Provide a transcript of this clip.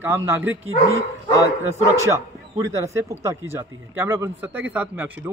आम नागरिक की भी सुरक्षा पूरी तरह से पुख्ता की जाती है। कैमरा पर्सन सत्या के साथ मैं अक्षय।